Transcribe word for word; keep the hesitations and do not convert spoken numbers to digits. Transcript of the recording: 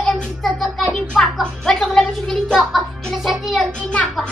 M C Tsotso ka dipako, ba tlogela ba tšhile ditoko, ke le shatile ke nako.